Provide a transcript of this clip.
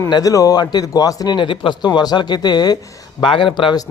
నదిలో అంటే ఇది గోస్తని నది ప్రస్తుతం వర్షాలకైతే బాగానే ప్రవహిస్తుంది.